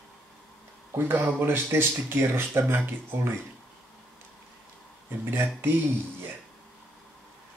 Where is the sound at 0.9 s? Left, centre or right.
Right.